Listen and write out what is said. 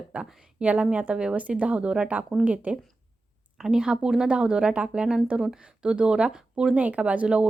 याला मी आता व्यवस्थित धावदोरा टाकून घेते आणि हा पूर्ण धावदोरा टाकल्यानंतरून तो दोरा पूर्ण एका बाजूला.